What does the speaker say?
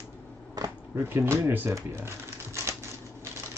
Ripken Jr. Sepia.